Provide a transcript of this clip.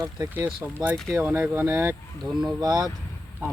থেকে সবাইকে অনেক অনেক ধন্যবাদ।